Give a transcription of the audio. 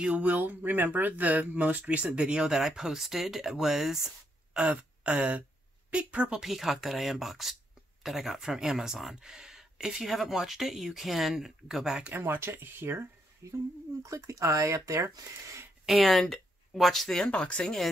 You will remember the most recent video that I posted was of a big purple peacock that I unboxed that I got from Amazon. If you haven't watched it, you can go back and watch it here. You can click the eye up there and watch the unboxing.